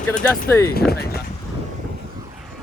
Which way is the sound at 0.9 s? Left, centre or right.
Left.